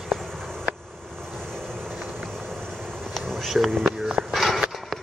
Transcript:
I'll show you your